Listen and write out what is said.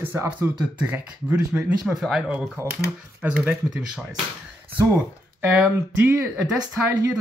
Ist der absolute Dreck. Würde ich mir nicht mal für 1 Euro kaufen. Also weg mit dem Scheiß. So, das Teil hier,